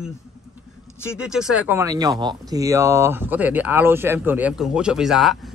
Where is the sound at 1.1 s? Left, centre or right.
Centre.